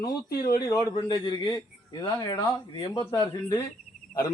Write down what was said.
120 அடி road frontage இருக்குது. இதுதாங்க இடம். இது 86 சென்ட்.